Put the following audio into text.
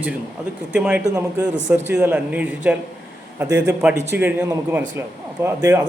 അത് കൃത്യമായിട്ട് നമുക്ക് റിസർച്ച് ചെയ്താൽ, അന്വേഷിച്ചാൽ, അദ്ദേഹത്തെ പഠിച്ചു കഴിഞ്ഞാൽ നമുക്ക് മനസ്സിലാകും. അപ്പോൾ അദ്ദേഹം അത്.